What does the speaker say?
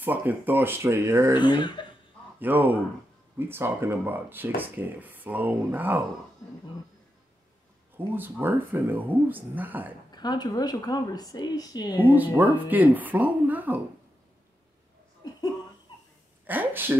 Fucking thought straight, you heard me? Yo, we talking about chicks getting flown out. Who's worth it and who's not? Controversial conversation. Who's worth getting flown out? Action.